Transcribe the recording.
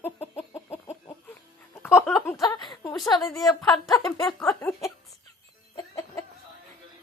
কলমটা মশারি দিয়ে ফাটায় বের করে নিয়েছে।